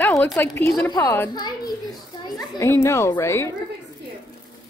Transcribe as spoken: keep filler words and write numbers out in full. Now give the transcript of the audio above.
That looks like peas in a pod. Tiny this dice I know, right? Rubik's Cube.